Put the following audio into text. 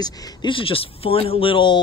These are just fun little